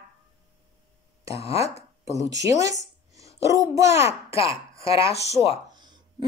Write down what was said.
Так, получилось? Рубака. Хорошо.